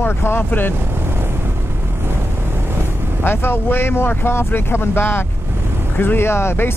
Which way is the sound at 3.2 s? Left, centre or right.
Left.